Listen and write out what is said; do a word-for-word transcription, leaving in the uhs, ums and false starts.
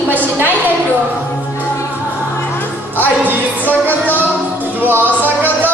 Посчитай до трех. Один закатал, два закатал.